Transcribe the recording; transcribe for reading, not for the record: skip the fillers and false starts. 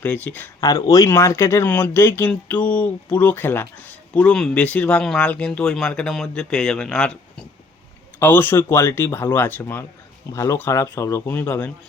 পেয়েছি। আর ওই মার্কেটের মধ্যেই কিন্তু পুরো খেলা, পুরো বেশিরভাগ মাল কিন্তু ওই মার্কেটের মধ্যে পেয়ে যাবেন। আর অবশ্যই কোয়ালিটি ভালো আছে, মাল ভালো খারাপ সব রকমই পাবেন।